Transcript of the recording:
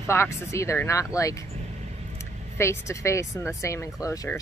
Foxes either, not like face to face in the same enclosure.